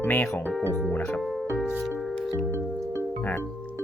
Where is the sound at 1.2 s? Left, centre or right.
Centre.